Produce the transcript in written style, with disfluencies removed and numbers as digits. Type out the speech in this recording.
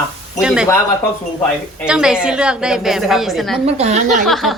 มื้อนี้สิว่าวัดความสูงข่อย จังใดสิเลือกได้แบบนี้ซะนะ มันก็หายากอยู่ครับ